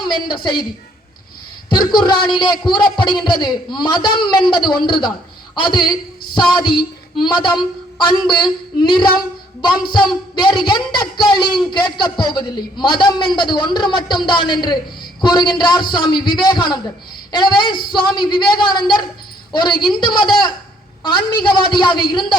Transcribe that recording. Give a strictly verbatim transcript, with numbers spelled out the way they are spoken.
என்ற செய்தி திருக்குர்ஆனிலே கூறப்படுகின்றது. மதம் என்பது ஒன்றுதான். அது சாதி, மதம், அன்பு, நிறம், வம்சம், வேறு எந்த கேள்வியும் கேட்கப் போவதில்லை. மதம் என்பது ஒன்று மட்டும்தான் என்று கூறுகின்றார் சுவாமி விவேகானந்தர். எனவே சுவாமி விவேகானந்தர் ஒரு இந்து மத ஆன்மீகவாதியாக இருந்த.